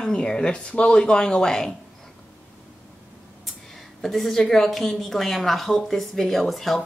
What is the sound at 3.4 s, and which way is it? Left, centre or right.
A woman's voice, centre.